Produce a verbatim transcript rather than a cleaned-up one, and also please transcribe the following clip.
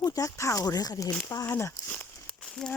รู้จักเฒ่าเลยค่ะเห็นป้าน่ะ